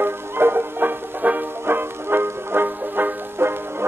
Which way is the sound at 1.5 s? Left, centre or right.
Right.